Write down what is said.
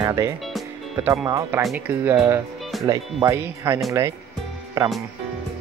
ទេ។ បន្ទាប់មកកន្លែងនេះគឺលេខ3ហើយនិងលេខ5។